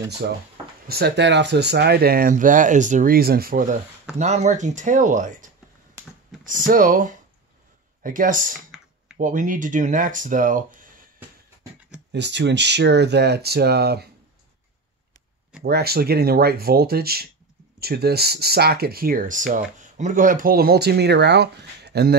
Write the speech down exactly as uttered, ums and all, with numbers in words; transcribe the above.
So we'll set that off to the side, and that is the reason for the non-working tail light. So I guess what we need to do next, though, is to ensure that uh, we're actually getting the right voltage to this socket here. So I'm gonna go ahead and pull the multimeter out, and then